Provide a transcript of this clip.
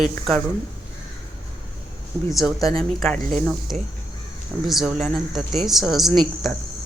देठ काढून भिजवताना मी काढले नव्हते, भिजवल्यानंतर ते सहज निघतात.